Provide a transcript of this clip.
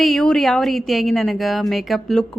ಇವ್ರು ಯಾವ ರೀತಿಯಾಗಿ ನನಗೆ ಮೇಕಪ್ ಲುಕ್.